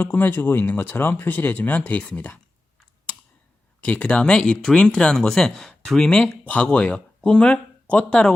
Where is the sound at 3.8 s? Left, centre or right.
Centre.